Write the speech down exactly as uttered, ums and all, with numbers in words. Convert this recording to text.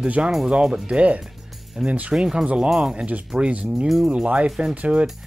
The genre was all but dead. And then Scream comes along and just breathes new life into it.